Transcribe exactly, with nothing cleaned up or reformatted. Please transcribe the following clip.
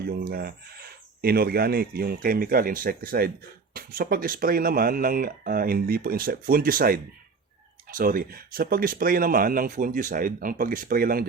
Yung uh, inorganic, yung chemical, insecticide. Sa pag-spray naman ng, uh, hindi po insect, fungicide. Sorry. Sa pag-spray naman ng fungicide, ang pag-spray lang.